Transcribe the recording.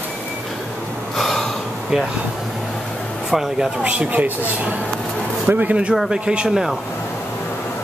Yeah, finally got our suitcases. Maybe we can enjoy our vacation now.